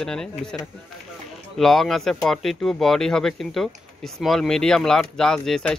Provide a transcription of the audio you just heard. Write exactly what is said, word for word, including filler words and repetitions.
বিচার রাখেন। লং আছে forty two, body হবে কিন্তু small, medium, large, যা যে সাইজ।